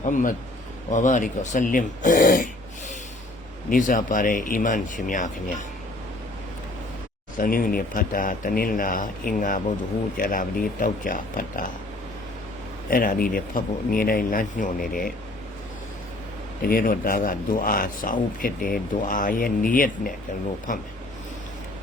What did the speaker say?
محمد وبارك وسلم။ လေးစားပါတဲ့ အီမန်ရှင်များခင်ဗျာ၊ တနင်္ဂနွေဖတ်တာ၊ တနင်္လာ၊ အင်္ဂါ၊ ဗုဒ္ဓဟူး၊ ကြာသပတေး၊ သောကြာဖတ်တာ၊ အဲ့ဒါလေးတွေဖတ်ဖို့ အမြဲတမ်းလမ်းညွှန်နေတယ်။ တကယ်တော့ ဒါက ဒူအာစာအုပ်ဖြစ်တယ်။ ဒူအာရဲ့ နီယတ်နဲ့ ကျွန်တော်တို့ဖတ်မယ်။